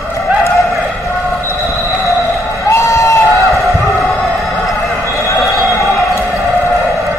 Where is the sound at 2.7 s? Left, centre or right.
Left.